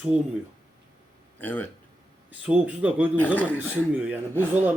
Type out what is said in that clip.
Soğumuyor. Evet. Soğuk su da koyduğun zaman ısınmıyor. Yani buzdolabı.